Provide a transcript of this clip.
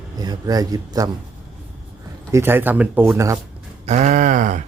นี่ครับแร่ยิปซัม ที่ใช้ทำเป็นปูนนะครับ